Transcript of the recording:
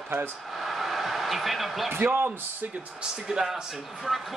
Lopez. Bjorn Sigurdarson.